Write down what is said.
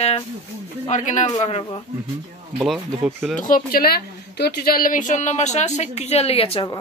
Originallari bu. Bular duxovkalar. Duxovkalar 450 ming so'mdan boshlab 850 gacha bor.